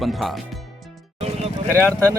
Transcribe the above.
15. खऱ्या अर्थानं.